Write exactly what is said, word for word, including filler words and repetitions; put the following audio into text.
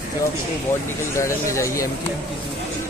जो आपको botanical garden में जाएगी, एम टी।